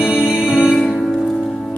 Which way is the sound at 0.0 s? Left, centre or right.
Centre.